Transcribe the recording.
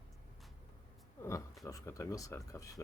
O, troszkę tego serka w środku.